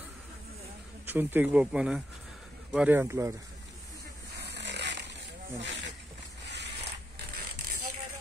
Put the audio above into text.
Cho'ntakbop mana variantlari.